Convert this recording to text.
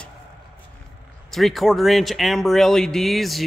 3/4 inch amber LEDs.